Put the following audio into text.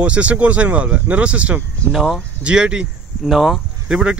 वो सिस्टम कौन सा इन्वॉल्व है? Nervous system? No. GIT? No. Reproductive.